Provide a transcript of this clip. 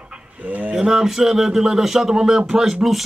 Yeah. You know what I'm saying? Everything like that. Shout out to my man Price Blue.